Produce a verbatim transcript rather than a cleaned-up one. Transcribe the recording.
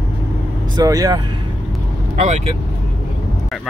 So yeah, I like it. All right,